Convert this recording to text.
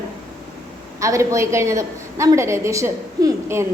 അവർ പോയി കഴിഞ്ഞതും നമ്മുടെ രതീഷ്.